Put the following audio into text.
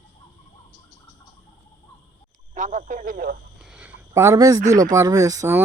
Number কে দিল? পারভেজ দিল, পারভেজ। আমার।